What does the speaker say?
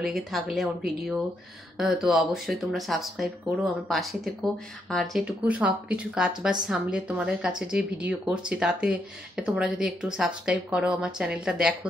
লেগে থাকলে আমার ভিডিও তো অবশ্যই তোমরা সাবস্ক্রাইব করো, আমার পাশে থেকো। আর যেটুকু সব কিছু কাজ বাজ সামলে তোমাদের কাছে যে ভিডিও করছি, তাতে তোমরা যদি একটু সাবস্ক্রাইব করো, আমার চ্যানেলটা দেখো।